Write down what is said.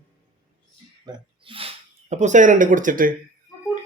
അപ്പൊ എങ്ങനെയുണ്ട് കുടിച്ചിട്ട്?